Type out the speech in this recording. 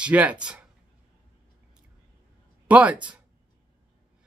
Yet. But